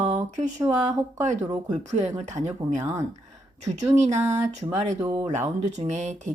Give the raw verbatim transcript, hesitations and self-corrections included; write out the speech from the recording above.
큐슈와 홋카이도로 골프 여행을 다녀보면 주중이나 주말에도 라운드 중에.